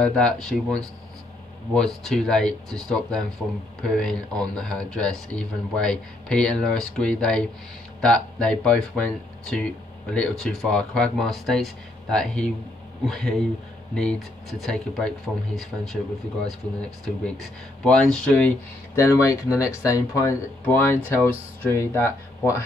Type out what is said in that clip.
That she was too late to stop them from pooing on her dress. Even way, Pete and Lois agree that they both went a little too far. Quagmire states that he need to take a break from his friendship with the guys for the next 2 weeks. Brian and Stewie then awake the next day, and Brian tells Stewie that what